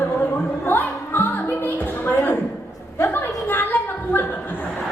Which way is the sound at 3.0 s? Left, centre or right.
Left.